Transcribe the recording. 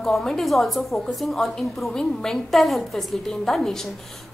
Government is also focusing on improving mental health facility in the nation.